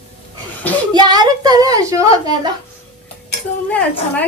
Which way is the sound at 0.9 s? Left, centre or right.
Centre.